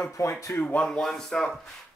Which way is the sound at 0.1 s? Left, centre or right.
Left.